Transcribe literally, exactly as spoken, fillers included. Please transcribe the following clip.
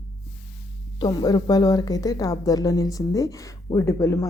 తొంభై రూపాయల వరకు అయితే టాప్ ధరలో నిలిచింది వడ్డిపల్లి.